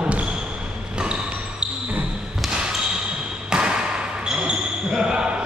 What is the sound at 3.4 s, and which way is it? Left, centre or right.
Basketball bounce, right.